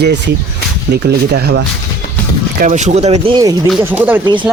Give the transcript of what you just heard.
যেছি দেখলে কি দেখাবা। কারণ শুকোতা বেতি দিনকে শুকোতা বেতি গেছিলাম।